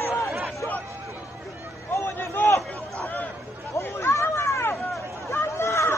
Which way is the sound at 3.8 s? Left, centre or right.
Left.